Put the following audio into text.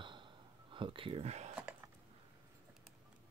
hook here.